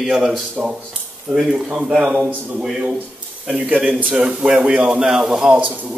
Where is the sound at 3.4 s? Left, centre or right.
Centre.